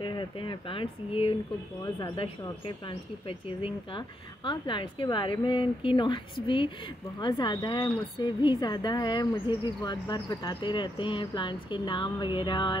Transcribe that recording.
रहते हैं प्लांट्स। ये उनको बहुत ज़्यादा शौक़ है प्लांट्स की परचेजिंग का और प्लांट्स के बारे में इनकी नॉलेज भी बहुत ज़्यादा है, मुझसे भी ज़्यादा है। मुझे भी बहुत बार बताते रहते हैं प्लांट्स के नाम वगैरह। और।